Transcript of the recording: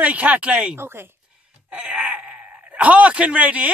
Kathleen. Okay. Hawking ready.